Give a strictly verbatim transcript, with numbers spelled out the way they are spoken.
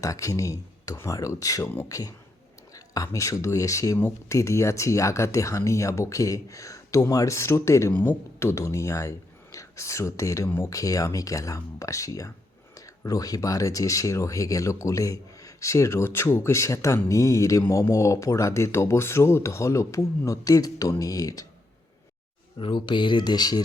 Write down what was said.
তাকিনি তোমার উৎস মুখে। আমি শুধু এসে মুক্তি দিয়াছি আঘাতে হানিয়া বুকে, তোমার স্রোতের মুক্ত দুনিয়ায় স্রোতের মুখে আমি গেলাম বাসিয়া। রহিবার যে সে রহে গেল কূলে, সে রছুক সেতা নীর, মম অপরাধে তব স্রোত হল পূর্ণ তীর্থ নীর। রূপের দেশে।